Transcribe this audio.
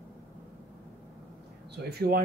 So if you want